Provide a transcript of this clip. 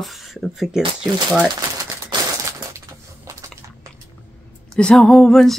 If it gets too hot. There's a whole bunch.